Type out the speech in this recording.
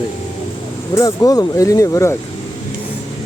Bırak oğlum, elini bırak.